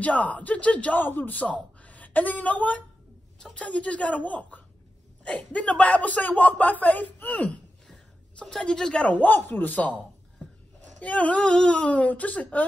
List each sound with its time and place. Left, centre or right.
0.0 s speech: left
0.9 s a woman's voice: left
3.3 s speech: left
8.5 s speech: centre
8.9 s speech: left
9.5 s a man's voice: left
11.0 s speech: left